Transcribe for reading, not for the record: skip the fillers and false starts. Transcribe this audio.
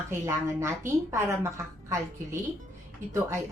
Kailangan natin para makakalculate, ito ay